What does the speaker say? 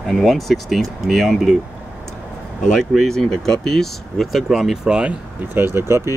And 1/16 neon blue. I like raising the guppies with the gourami fry because the guppy